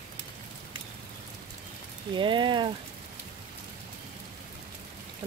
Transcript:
Yeah.